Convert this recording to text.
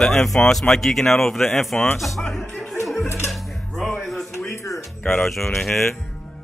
The Enfants, Mike geeking out over the Enfants. Bro is a tweaker. Got Arjun in here.